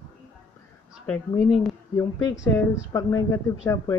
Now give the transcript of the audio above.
Spec meaning, yung pixels, pag negative siya, pwede.